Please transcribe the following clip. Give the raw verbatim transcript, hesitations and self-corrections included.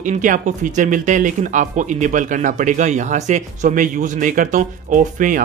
इनके आपको फीचर मिलते हैं, लेकिन आपको इनेबल करना पड़ेगा यहाँ से। सो मैं यूज नहीं करता हूँ, ऑफ पे।